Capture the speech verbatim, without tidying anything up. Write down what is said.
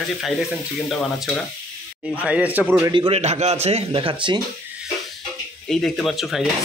Fried rice and চিকেনটা বানাচ্ছে ওরা। এই ফ্রাইড রাইসটা পুরো রেডি করে ঢাকা আছে, দেখাচ্ছি। এই দেখতে পাচ্ছ ফ্রাইড রাইস।